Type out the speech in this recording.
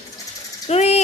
Green.